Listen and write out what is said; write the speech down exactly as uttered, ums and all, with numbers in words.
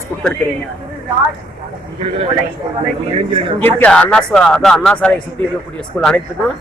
கொடுத்துருக்கிறீங்க? இங்க இருக்க அண்ணா சா- அதான் அண்ணா சாலையை சுற்றி இருக்கக்கூடிய ஸ்கூல் அனைத்துக்கும்.